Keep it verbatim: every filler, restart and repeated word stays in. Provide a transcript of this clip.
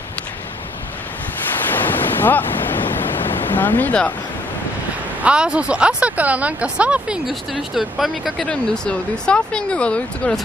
あ、波だ。あー、そうそう、朝からなんかサーフィングしてる人いっぱい見かけるんですよ。で、サーフィングはドイツ語だと。